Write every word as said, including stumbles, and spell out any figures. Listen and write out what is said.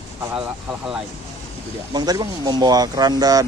hal-hal hal-hal lain. Itu dia. Bang, tadi Bang membawa keranda.